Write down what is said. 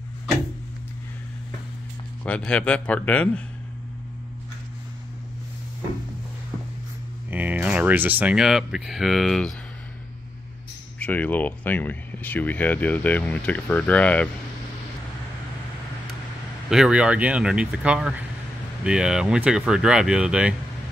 Glad to have that part done. And I'm gonna raise this thing up because I'll show you a little issue we had the other day when we took it for a drive. So here we are again underneath the car. When we took it for a drive the other day,